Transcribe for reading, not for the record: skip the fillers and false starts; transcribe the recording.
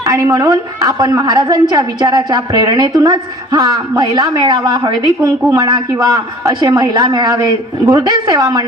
आणि म्हणून आपण महाराजांच्या विचाराच्या प्रेरणेतूनच हा महिला मेळावा, हळदी कुंकू म्हणा किंवा असे महिला मेळावे गुरुदेव सेवा मंडळ.